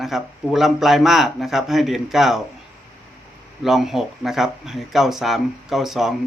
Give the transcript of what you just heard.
นะครับ ปูลำปลายมาศนะครับ ให้เด่น9รอง6นะครับ ให้93 92